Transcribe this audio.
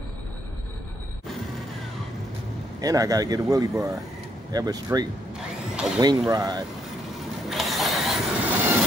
And I gotta get a wheelie bar. That was straight a wing ride.